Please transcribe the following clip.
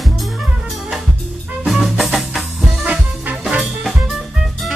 (no speech)